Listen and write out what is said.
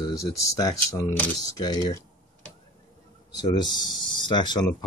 It stacks on this guy here. So this stacks on the